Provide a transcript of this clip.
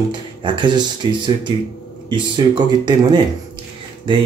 약해질 수도 있을 거기 때문에 내.